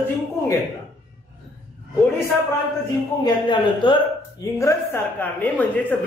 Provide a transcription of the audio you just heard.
जिंकून घेतला. ओडिसा प्रांत जिंकून घेतल्यानंतर इंग्रज सरकारने म्हणजेच